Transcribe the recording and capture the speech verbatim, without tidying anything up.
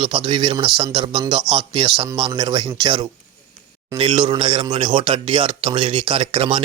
పదవీ విరమణ సందర్భంగా ఆత్మీయ సన్మానం నిర్వహించారు. నెల్లూరు నగరంలోని హోటల్ డిఆర్ తొమ్మిది ఈ కార్యక్రమాన్ని.